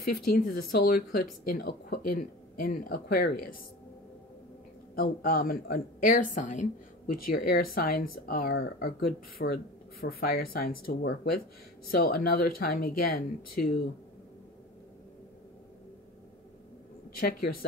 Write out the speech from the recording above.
15th is a solar eclipse in Aquarius, an air sign, which your air signs are good for fire signs to work with. So another time again to check yourself.